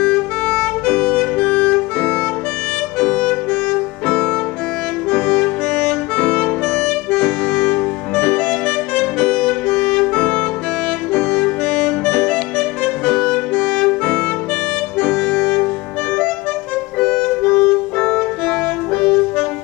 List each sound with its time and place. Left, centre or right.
0.0 s music: centre
0.8 s music: left
3.0 s music: centre
6.1 s music: centre
8.5 s saxophone: centre
11.1 s music: centre
13.6 s saxophone: centre
15.0 s music: centre
17.0 s music: centre